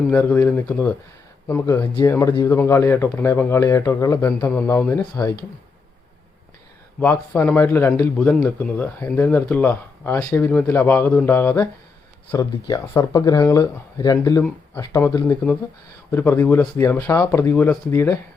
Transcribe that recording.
നേർഗതിയിൽ നിൽക്കുന്നത് നമുക്ക് നമ്മുടെ ജീവിത പങ്കാളിയായിട്ടോ പ്രണയ പങ്കാളിയായിട്ടോ ഒക്കെയുള്ള ബന്ധം നന്നാവുന്നതിന് സഹായിക്കും. വാക്സ്ഥാനമായിട്ടുള്ള രണ്ടിൽ ബുധൻ നിൽക്കുന്നത് എന്തെങ്കിലും തരത്തിലുള്ള ആശയവിനിമയത്തിൽ അപാകത ഉണ്ടാകാതെ ശ്രദ്ധിക്കുക. സർപ്പഗ്രഹങ്ങൾ രണ്ടിലും അഷ്ടമത്തിലും നിൽക്കുന്നത് ഒരു പ്രതികൂല സ്ഥിതിയാണ്. പക്ഷേ ആ പ്രതികൂല സ്ഥിതിയുടെ